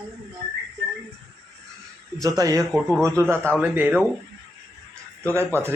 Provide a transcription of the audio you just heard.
જતા એ ખોટું રોજ રોજ આ તાવ લઈને બેહી રહું તો કઈ પથરી.